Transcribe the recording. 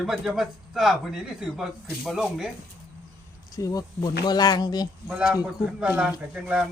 มันจะมาซ่าผู้นี้นี่ถือบ่ขึ้นบ่ลงเด้ ถือว่าบนบ่ล่างดิ บ่ลางบ่ขึ้นบ่ลางก็จังลาง